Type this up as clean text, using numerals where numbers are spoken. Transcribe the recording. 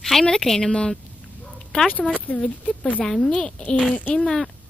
Hajmo da krenemo. Kao što možete da vidite, po zemlji ima